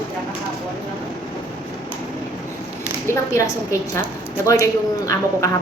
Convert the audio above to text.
Kahapon ng 5 pirasong ketchup. Nag-order yung amo ko kahapon.